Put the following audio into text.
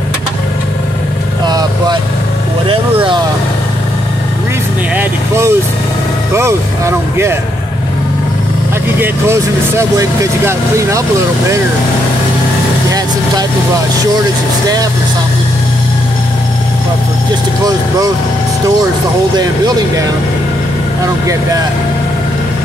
But whatever reason they had to close both, I don't get. I could get closing the Subway because you got to clean up a little bit, or you had some type of shortage of staff or something. But for just to close both stores, the whole damn building down, I don't get that.